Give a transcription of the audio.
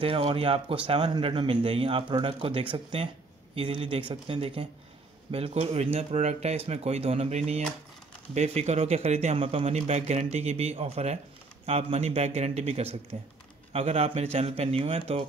और ये आपको 700 में मिल जाएगी। आप प्रोडक्ट को देख सकते हैं, इजीली देख सकते हैं। देखें, बिल्कुल ओरिजिनल प्रोडक्ट है, इसमें कोई दो नंबरी नहीं है। बेफिक्र होकर ख़रीदें। हमारे पास money back guarantee की भी ऑफ़र है, आप money back guarantee भी कर सकते हैं। अगर आप मेरे चैनल पर न्यू हैं तो।